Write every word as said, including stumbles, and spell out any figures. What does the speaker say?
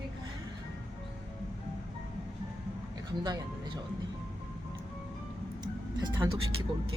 감당이 안 되네, 저 언니. 다시 단속시키고 올게요.